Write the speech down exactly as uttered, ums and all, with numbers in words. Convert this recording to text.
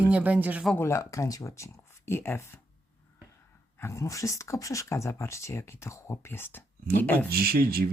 I nie będziesz w ogóle kręcił odcinków. I F. Jak mu wszystko przeszkadza, patrzcie, jaki to chłop jest. I No bo F. dzisiaj dziwnie.